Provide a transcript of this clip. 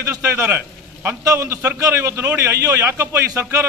ಎದುರಿಸ್ತಾ ಇದ್ದಾರೆ. ಅಂತ ಒಂದು ಸರ್ಕಾರ ಇವತ್ತು ನೋಡಿ, ಅಯ್ಯೋ ಯಾಕಪ್ಪ ಈ ಸರ್ಕಾರ.